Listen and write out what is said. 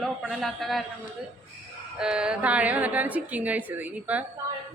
Open അല്ലാത്ത കാരണം കൊണ്ട് താഴെ വന്നിട്ടാണ് ചിക്കൻ കഴിച്ചത്. ഇനിയിപ്പോൾ.